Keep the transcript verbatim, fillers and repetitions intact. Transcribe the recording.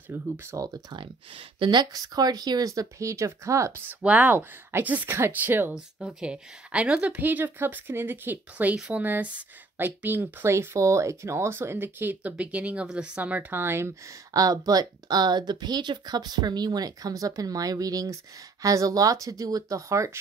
Through hoops all the time. The next card here is the Page of Cups. Wow, I just got chills. Okay. I know the Page of Cups can indicate playfulness, like being playful. It can also indicate the beginning of the summertime. Uh, but uh, the Page of Cups for me, when it comes up in my readings, has a lot to do with the heart.